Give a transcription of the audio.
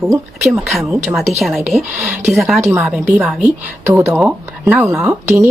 ဘူးအဖြစ်မခံဘူး။ကျွန်မသည်းခံလိုက်တယ်ဒီစကားဒီမှာပင်ပြီးပါပြီ။သို့တော့နောက်နောက်ဒီနေ့။